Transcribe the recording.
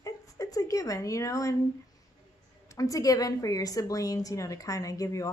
It's a given, you know, and it's a given for your siblings, you know, to kind of give you a